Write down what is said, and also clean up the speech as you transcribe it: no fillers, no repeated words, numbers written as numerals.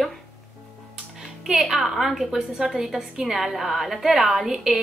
Che ha anche queste sorte di taschine laterali e